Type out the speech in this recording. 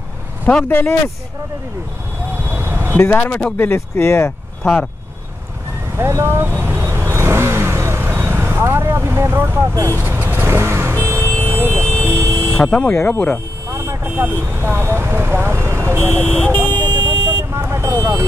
ठोक देलिस डिजायर में ठोक देलिस ये थार। हेलो आ रहे अभी मेन रोड पास है। खत्म हो गया क्या पूरा? मार मैटर चालू। मार मैटर होगा।